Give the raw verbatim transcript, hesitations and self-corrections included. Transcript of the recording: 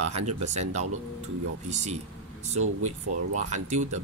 hundred percent download to your P C. So wait for a while until the